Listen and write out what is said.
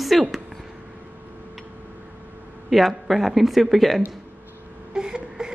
Soup. Yep, we're having soup again.